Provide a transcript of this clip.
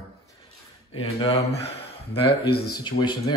And that is the situation there.